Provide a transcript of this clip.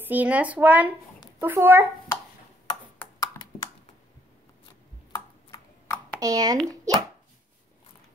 Seen this one before. And yeah.